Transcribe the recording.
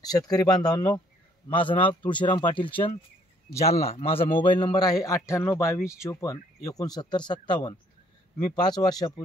शेतकरी बांधवांनो, माझं नाव तुळशीराम पाटील चंद, जालना. माझा मोबाईल नंबर आहे 9822546957. मी 5 वर्षापूर्वी.